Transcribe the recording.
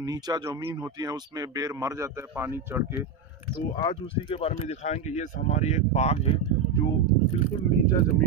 नीचा ज़मीन होती है उसमें बेर मर जाता है पानी चढ़ के। तो आज उसी के बारे में दिखाएंगे। ये हमारी एक बाग है जो बिल्कुल नीचा ज़मीन।